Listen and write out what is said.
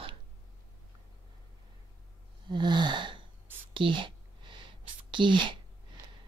うん、好き、好き。